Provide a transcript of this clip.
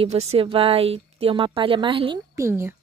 E você vai ter uma palha mais limpinha.